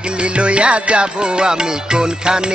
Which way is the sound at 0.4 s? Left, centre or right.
Right.